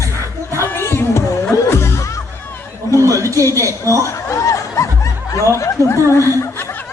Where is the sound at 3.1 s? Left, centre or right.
Right.